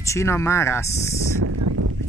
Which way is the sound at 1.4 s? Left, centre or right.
Right.